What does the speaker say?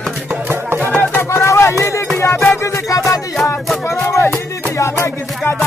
Sokoro we yili biya be gizi kaza diya. Sokoro we yili biya be gizi kaza.